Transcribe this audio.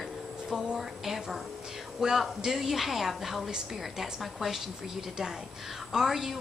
Forever. Well, do you have the Holy Spirit? That's my question for you today. Are you